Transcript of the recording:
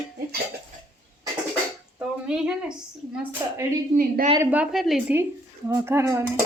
તો મેં હે ને મસ્ત અડીદની દાળ બાફે લીધી વઘારવાની.